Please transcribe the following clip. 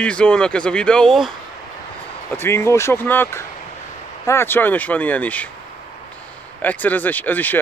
Zónak ez a videó, a twingósoknak. Hát sajnos van ilyen is. Egyszer ez is.